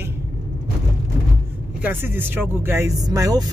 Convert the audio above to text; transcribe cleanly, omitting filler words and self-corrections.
You can see the struggle, guys. My whole